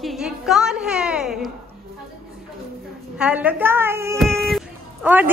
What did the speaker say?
ये कौन है? हेलो गाइस, और।